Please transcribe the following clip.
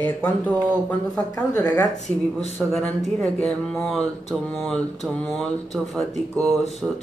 E quando fa caldo, ragazzi, vi posso garantire che è molto molto molto faticoso.